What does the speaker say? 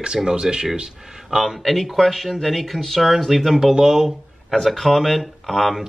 Fixing those issues. Any questions, any concerns, leave them below as a comment.